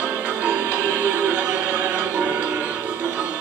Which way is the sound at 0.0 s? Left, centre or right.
Right.